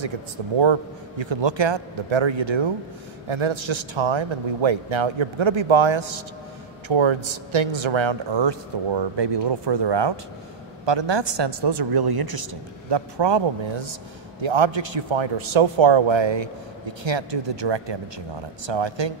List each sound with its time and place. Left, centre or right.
0.6 s a man's voice: right